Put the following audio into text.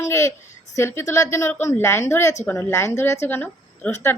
সঙ্গে সেলফি তোলার জন্য ওরকম লাইন ধরে আছে কেন? লাইন ধরে আছে কেন? রোস্টার।